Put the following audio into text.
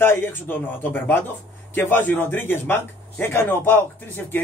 Έξω τον Μπερμπάτοφ και βάζει Ροντρίγκες Μανκ. Έκανε ο ΠΑΟΚ τρεις ευκαιρίες.